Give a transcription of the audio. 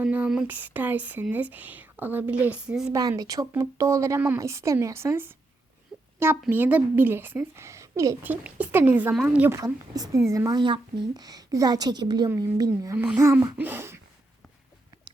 Olmak isterseniz olabilirsiniz. Ben de çok mutlu olurum ama istemiyorsanız yapmaya da bilirsiniz. Belirteyim. İstediğiniz zaman yapın. İstediğiniz zaman yapmayın. Güzel çekebiliyor muyum bilmiyorum onu ama.